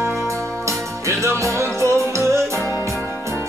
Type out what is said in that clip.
You're the one for me.